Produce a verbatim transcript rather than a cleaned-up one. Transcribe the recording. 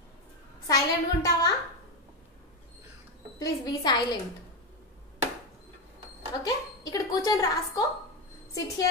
సైలెంట్గా ఉంటావా? Please be silent. Okay, ఇక్కడ కూర్చొని రాసుకో. Sit here.